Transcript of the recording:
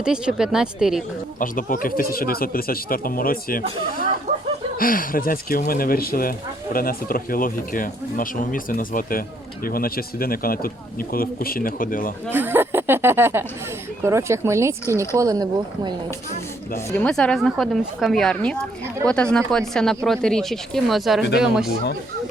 2015 рік. Аж допоки в 1954 році радянські уми не вирішили принести трохи логіки нашому місту і назвати його на честь людини, яка навіть тут ніколи в кущі не ходила. Коротше, Хмельницький ніколи не був Хмельницьким. Да. Ми зараз знаходимося в кав'ярні. Кота знаходиться напроти річечки. Ми от зараз дивимося. Південного Буга.